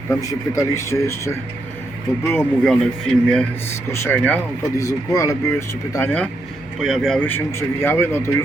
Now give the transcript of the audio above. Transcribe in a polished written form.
Tam się pytaliście jeszcze, bo było mówione w filmie z koszenia o Kodizuku, ale były jeszcze pytania, pojawiały się, przewijały, no to już.